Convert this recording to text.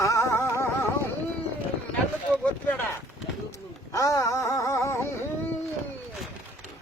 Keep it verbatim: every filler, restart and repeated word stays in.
ಮೆಲ್ಲಕ್ಕೆ ಹೋಗಿ ಒತ್ತಬೇಡ. ಆ.